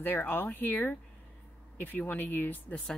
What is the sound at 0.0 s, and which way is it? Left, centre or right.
Speech, left.